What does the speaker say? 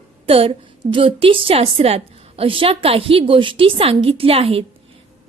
तर ज्योतिषशास्त्रात अशा काही गोष्टी सांगितल्या आहेत.